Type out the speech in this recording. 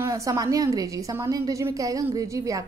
सामान्य अंग्रेजी, सामान्य अंग्रेजी में क्या आएगा? अंग्रेजी।